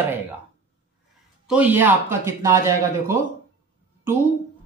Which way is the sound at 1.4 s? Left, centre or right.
Centre.